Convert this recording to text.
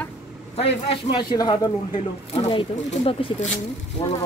طيب ايش ماشي لهذا لون حلو؟ Iya, itu bagus itu warnanya. والله.